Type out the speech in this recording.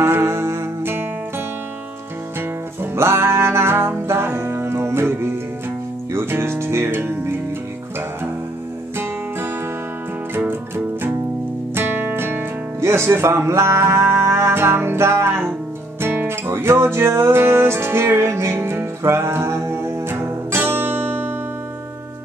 If I'm lying, I'm dying, or maybe you're just hearing me cry. Yes, if I'm lying, I'm dying, or you're just hearing me cry.